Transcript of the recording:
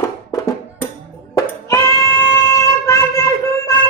ଏ ପାଦେ।